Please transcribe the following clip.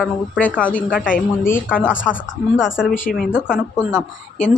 నువ్వు ఇప్పుడే కాదు, ఇంకా టైం ఉంది, ముందు అసలు విషయం ఏందో కనుక్కుందాం.